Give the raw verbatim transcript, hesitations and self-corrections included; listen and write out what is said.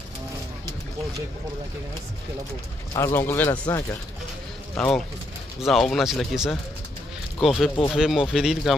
Buxoro, Buxorodan kelgan, скидка lar bor. Arzon qilib berasiz, aka. Tamom. Bizdan obunachilar kelsa, kofe, pofe, mofe deylik.